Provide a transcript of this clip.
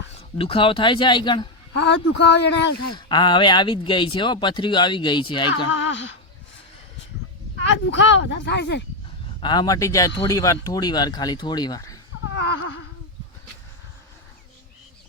દુખાવો થાય છે આઈકણ? હા, દુખાવો એને હાલ થાય. હા, હવે આવી જ ગઈ છે હો, પથરીઓ આવી ગઈ છે આઈકણ. આ દુખાવો વધારે થાય છે. હા, મટી જાય થોડી વાર, થોડી વાર, ખાલી થોડી વાર. આહ.